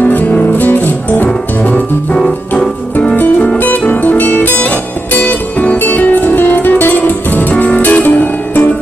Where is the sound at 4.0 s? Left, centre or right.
Left.